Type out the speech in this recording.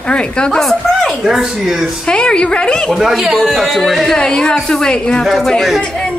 All right, go, go. Surprise! There she is. Hey, are you ready? Well, now you both have to wait. Yeah, you have to wait. You have to wait.